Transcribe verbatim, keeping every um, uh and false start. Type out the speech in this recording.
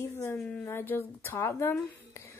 And I just taught them.